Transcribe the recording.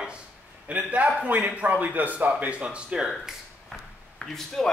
And at that point, it probably does stop based on sterics. You've still